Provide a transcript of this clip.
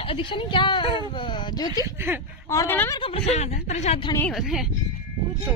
दीक्षा नहीं क्या ज्योति और देना मेरे को प्रसाद, प्रसाद खाने ही बस। तो।